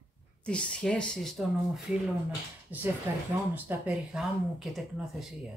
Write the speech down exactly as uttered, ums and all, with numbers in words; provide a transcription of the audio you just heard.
Τις σχέσεις των ομοφύλων ζευγαριών στα περί γάμου και τεκνοθεσίας.